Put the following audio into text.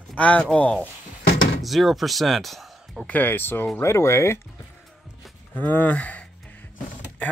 At all. 0%. Okay, so right away,